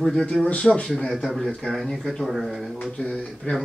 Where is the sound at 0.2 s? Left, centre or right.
Left.